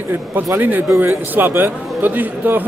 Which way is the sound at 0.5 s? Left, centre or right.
Right.